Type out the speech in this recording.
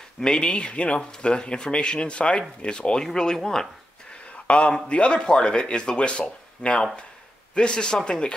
Maybe, you know, the information inside is all you really want. The other part of it is the whistle. Now, this is something that